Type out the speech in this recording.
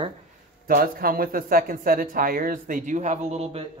Does come with a second set of tires. They do have a little bit